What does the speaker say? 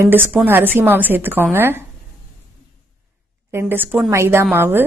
2 spoon அரிசி மாவு சேர்த்துக்கோங்க. 2 ஸ்பூன் மைதா மாவு.